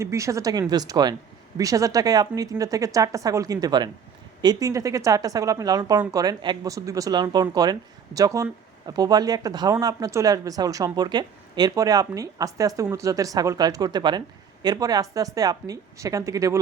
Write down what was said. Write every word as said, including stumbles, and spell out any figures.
বিশ হাজার টাকা ইনভেস্ট করেন, বিশ হাজার টাকায় আপনি তিনটা থেকে চারটা ছাগল কিনতে পারেন। এই তিনটা থেকে চারটা ছাগল আপনি লালন পালন করেন, এক বছর দুই বছর লালন পালন করেন, যখন প্রপারলি একটা ধারণা আপনার চলে আসবে ছাগল সম্পর্কে, এরপরে আপনি আস্তে আস্তে উন্নত জাতের ছাগল কালেক্ট করতে পারেন। এরপরে আস্তে আস্তে আপনি সেখান থেকে ডেভেলপ।